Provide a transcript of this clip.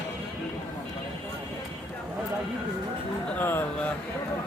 আল্লাহ।